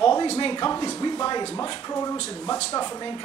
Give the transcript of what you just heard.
All these Maine companies, we buy as much produce and much stuff from Maine.